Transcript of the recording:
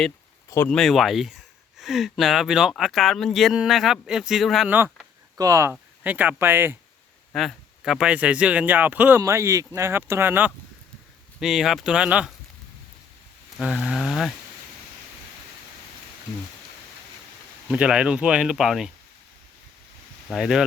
ทนไม่ไหว นะครับพี่น้องอากาศมันเย็นนะครับ FC ทุกท่านเนาะก็ให้กลับไป นะกลับไปใส่เสื้อกันยาวเพิ่มมาอีกนะครับทุกท่านเนาะ นี่ครับทุกท่านเนาะ มันจะไหลลงถ้วยให้หรือเปล่านี่ ไหลเด้อ